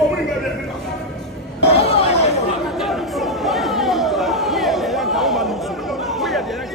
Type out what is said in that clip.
Ɔmo ni baabi ɛdeda.